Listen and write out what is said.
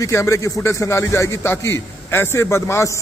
कैमरे की फुटेज खंगाली जाएगी ताकि ऐसे बदमाश।